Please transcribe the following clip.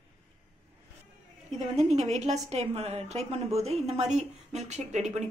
இதை வந்து நீங்கள் weight loss time try பண்ணும்போது இந்த மாதிரி milk shake ready பண்ணி.